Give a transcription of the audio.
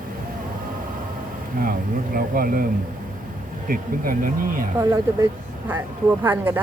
อ้าวรถเราก็เริ่มติดเหมือนกันแล้วเนี่ย พอเราจะไป ทัวร์พันกับ